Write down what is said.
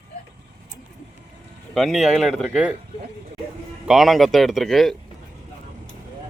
கன்னி அயில எடுத்திருக்கு. காணாங்கத்தை எடுத்திருக்கு.